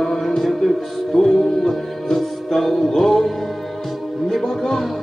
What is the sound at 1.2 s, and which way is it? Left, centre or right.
Music, left.